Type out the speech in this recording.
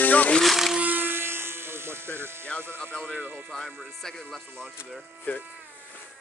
Go! That was much better. Yeah, I was up elevator the whole time. The second it left the launcher there. Okay.